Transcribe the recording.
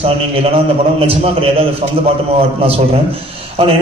நீங்கள் இல்லைன்னா அந்த படம் நிஜமாக கிடையாது. அது from the bottom நான் சொல்கிறேன். ஆனால்.